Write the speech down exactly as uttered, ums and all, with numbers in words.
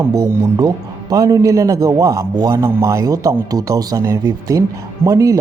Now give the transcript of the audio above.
Ng buong mundo. Paano nila nagawa? Buwan ng Mayo taong two thousand fifteen, Manila.